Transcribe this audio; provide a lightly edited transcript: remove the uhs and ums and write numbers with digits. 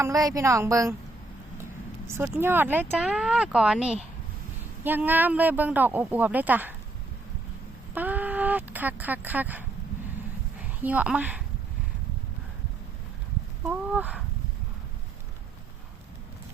เลยพี่น้องเบิง สุดยอดเลยจ้าก่อนนี่ ยังงามเลยเบิงดอกอวบๆเลยจ้ะ ป้าดคักคักคัก เหยาะมา โอ้